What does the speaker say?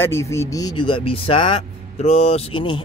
DVD juga bisa. Terus ini.